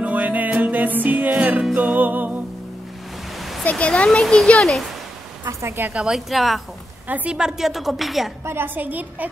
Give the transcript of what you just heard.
En el desierto. Se quedó en Mejillones hasta que acabó el trabajo. Así partió Tocopilla. Para seguir.